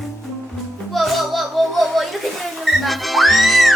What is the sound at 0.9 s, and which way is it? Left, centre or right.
Music, centre.